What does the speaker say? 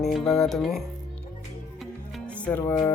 आणि बघा तुम्ही सर्व.